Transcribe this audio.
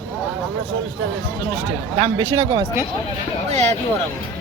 আমরা 40 টাকা। 40 টাকা। দাম বেশি না কম আজকে? একই বরাবর।